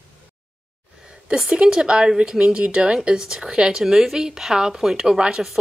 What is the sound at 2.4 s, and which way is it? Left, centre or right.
A woman's voice, right.